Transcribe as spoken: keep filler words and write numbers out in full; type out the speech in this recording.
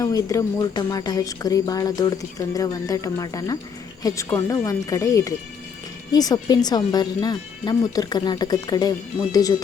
ಇದ್ರೆ ಮೂರು ಟಮಾಟ ಹೆಚ್ಕೊರಿ, ಭಾಳ ದೊಡ್ಡದಿತ್ತಂದ್ರೆ ಒಂದೇ ಟಮಾಟನ ಹೆಚ್ಕೊಂಡು ಒಂದು ಕಡೆ ಇಡ್ರಿ. ಈ ಸೊಪ್ಪಿನ ಸಾಂಬಾರನ್ನ ನಮ್ಮ ಉತ್ತರ ಕರ್ನಾಟಕದ ಕಡೆ ಮುದ್ದೆ ಜೊತೆ.